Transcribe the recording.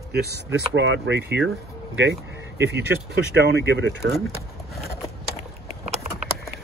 This rod right here, okay? If you just push down and give it a turn,